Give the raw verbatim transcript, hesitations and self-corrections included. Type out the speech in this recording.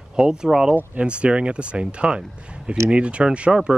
Hold throttle and steering at the same time. If you need to turn sharper,